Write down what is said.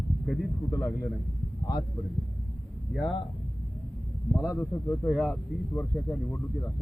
कधीच कुठं लागलं नाही आजपर्यंत. या मला जसं कळतं, ह्या 30 वर्षाच्या निवडणुकीत अशा.